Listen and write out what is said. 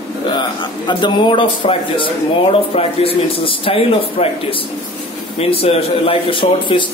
At the mode of practice. Mode of practice means the style of practice. Means like a short fist.